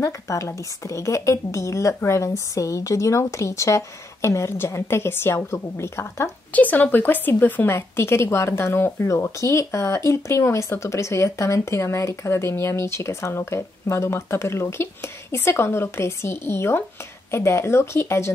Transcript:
Che parla di streghe, e Dill Raven Sage di un'autrice emergente che si è autopubblicata. Ci sono poi questi due fumetti che riguardano Loki. Il primo mi è stato preso direttamente in America da dei miei amici che sanno che vado matta per Loki. Il secondo l'ho presi io ed è Loki Agent.